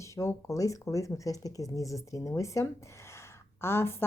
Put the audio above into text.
Що колись-колись ми все ж таки з ній зустрінемося. А